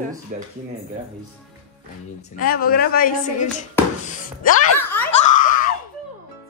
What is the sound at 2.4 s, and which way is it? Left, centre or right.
A woman's voice, left.